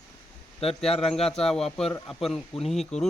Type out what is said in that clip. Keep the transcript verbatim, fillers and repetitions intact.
तर त्या रंगाचा वापर आपण कुणीही करू.